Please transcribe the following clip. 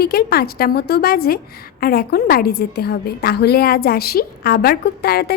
বিকেল 5টা মতো বাজে, আর এখন বাড়ি যেতে হবে। তাহলে আজ আসি, আবার খুব তাড়াতাড়ি।